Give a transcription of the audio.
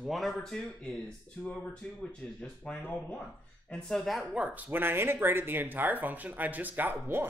1 over 2 is 2 over 2, which is just plain old 1. And so that works. When I integrated the entire function, I just got 1.